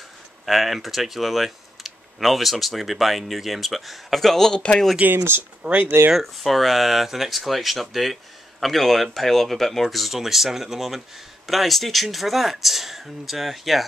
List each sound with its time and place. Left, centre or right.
0.5 s speech: centre
5.0 s speech: right
5.6 s speech: right
6.1 s speech: centre